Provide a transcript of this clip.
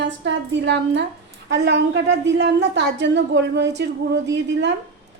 পেঁয়াজটা দিলাম না, আর লঙ্কাটা দিলাম না, তার জন্য গোলমরিচের গুঁড়ো দিয়ে দিলাম।